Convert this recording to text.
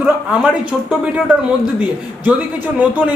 আমার এই ছোট্ট ভিডিওটার মধ্যে দিয়ে যদি কিছু নতুন